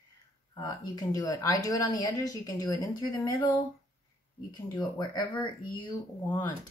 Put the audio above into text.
You can do it. I do it on the edges. You can do it in through the middle. You can do it wherever you want.